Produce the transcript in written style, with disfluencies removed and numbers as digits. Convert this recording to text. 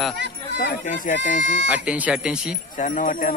88 88. 88 88. 96 98.